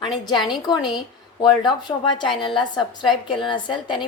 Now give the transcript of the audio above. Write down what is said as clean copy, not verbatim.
आणि ज्यांनी कोणी वर्ल्ड ऑफ शोभा चॅनलला सबस्क्राईब केलं नसेल त्यांनी.